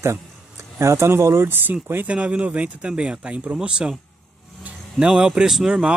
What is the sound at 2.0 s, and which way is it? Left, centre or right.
Speech, right.